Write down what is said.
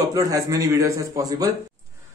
Upload as many videos as possible.